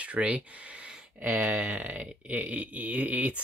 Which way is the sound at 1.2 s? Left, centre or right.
Right.